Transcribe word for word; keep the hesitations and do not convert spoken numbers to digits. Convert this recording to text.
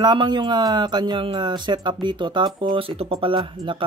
Lamang yung uh, kanyang uh, setup dito. Tapos ito pa pala, naka